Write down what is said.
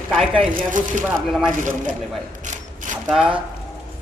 काय काय ह्या गोष्टी पण आपल्याला माहिती करून घेतल्या पाहिजे. आता.